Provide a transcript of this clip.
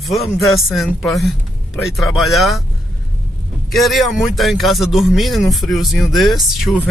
Vamos descendo pra ir trabalhar. Queria muito estar em casa dormindo num friozinho desse, chovendo.